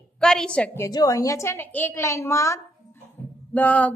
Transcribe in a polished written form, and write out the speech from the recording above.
કરી શકીએ. જો અહીંયા છે ને એક લાઈનમાં.